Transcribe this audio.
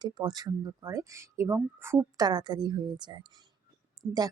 পছন্দ করে এবং খুব তাড়াতাড়ি হয়ে যায়। দেখো।